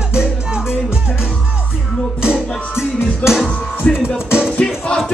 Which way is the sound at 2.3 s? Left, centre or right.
Centre.